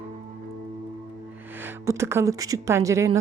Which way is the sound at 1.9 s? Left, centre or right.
Centre.